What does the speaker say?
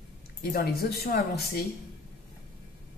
Et dans les options avancées,